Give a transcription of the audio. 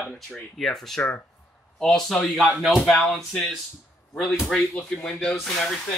Cabinetry. Yeah, for sure. Also, you got no balances, really great looking windows and everything.